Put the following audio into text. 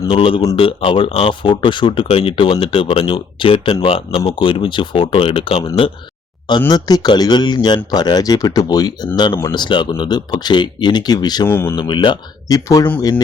എന്നുള്ളത് കൊണ്ട് അവൾ ആ ഫോട്ടോഷൂട്ട് കഴിഞ്ഞിട്ട് വന്നിട്ട് പറഞ്ഞു, ചേട്ടൻ വാ, നമുക്ക് ഒരുമിച്ച് ഫോട്ടോ എടുക്കാമെന്ന്. അന്നത്തെ കളികളിൽ ഞാൻ പരാജയപ്പെട്ടു പോയി എന്നാണ് മനസ്സിലാകുന്നത്. പക്ഷേ എനിക്ക് വിഷമമൊന്നുമില്ല. ഇപ്പോഴും എന്നെ.